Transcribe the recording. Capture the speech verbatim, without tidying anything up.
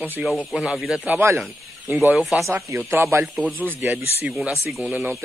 Conseguir alguma coisa na vida é trabalhando. Igual eu faço aqui, eu trabalho todos os dias, de segunda a segunda, não tem.